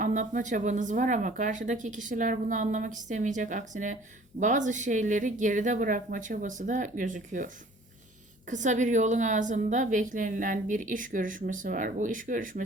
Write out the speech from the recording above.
Anlatma çabanız var ama karşıdaki kişiler bunu anlamak istemeyecek. Aksine bazı şeyleri geride bırakma çabası da gözüküyor. Kısa bir yolun ağzında beklenilen bir iş görüşmesi var. Bu iş görüşmesi